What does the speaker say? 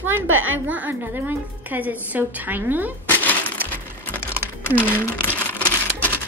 One, but I want another one because it's so tiny.